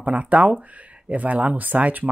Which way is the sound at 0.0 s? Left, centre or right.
Right.